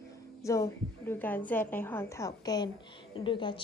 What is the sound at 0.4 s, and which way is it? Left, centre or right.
A woman's voice, centre.